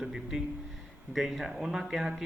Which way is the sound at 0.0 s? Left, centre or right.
Centre.